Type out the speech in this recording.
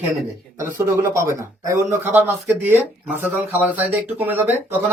খেয়ে নেবে, তাহলে ছোটগুলো পাবে না। তাই অন্য খাবার মাছকে দিয়ে মাছের যখন খাবারের চাহিদা একটু কমে যাবে তখন।